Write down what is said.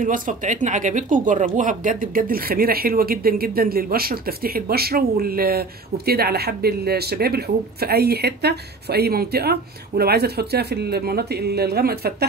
الوصفة بتاعتنا عجبتكم وجربوها بجد بجد، الخميره حلوة جدا جدا للبشره، لتفتيح البشرة وبتقضي على حب الشباب، الحبوب في اي حتة في اي منطقة، ولو عايزه تحطيها في المناطق الغامقه تفتحها.